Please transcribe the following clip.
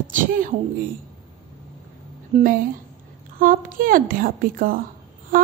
अच्छे होंगे। मैं आपकी अध्यापिका।